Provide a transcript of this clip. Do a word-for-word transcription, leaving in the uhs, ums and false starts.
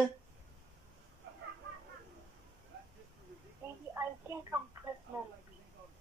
Baby, I think I'm pregnant.